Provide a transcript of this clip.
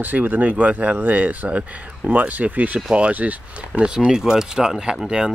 See with the new growth out of there, so we might see a few surprises, and there's some new growth starting to happen down.